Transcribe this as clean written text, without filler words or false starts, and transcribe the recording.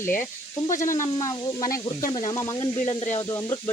ಇಲ್ಲಿ ತುಂಬ ಜನ ನಮ್ಮ ಮನೆಗೆ ಹುಡ್ಕೊಂಡು ಬಂದ, ಅಮ್ಮ ಮಂಗನ ಬೀಳಂದ್ರೆ ಯಾವುದು, ಅಮೃತ.